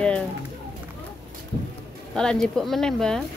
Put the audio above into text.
Ya. Ora njipuk meneh, Mbak.